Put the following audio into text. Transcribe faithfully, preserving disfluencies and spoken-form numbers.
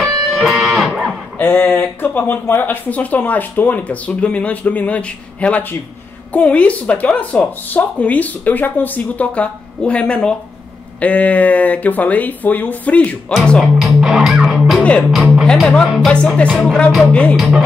É, campo harmônico maior, as funções tonais, tônicas, subdominante, dominante, relativo. Com isso daqui, olha só, só com isso eu já consigo tocar o Ré menor. É, que eu falei foi o frígio, olha só. Primeiro, Ré menor vai ser o terceiro grau de alguém.